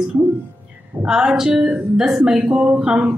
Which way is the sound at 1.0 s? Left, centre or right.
Centre.